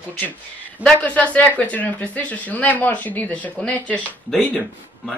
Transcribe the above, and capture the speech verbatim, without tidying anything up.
Kući. Dakle, šta si rekao, ćeš da me preslišaš ili ne, možeš i da ideš ako nećeš. Da idem? Ma.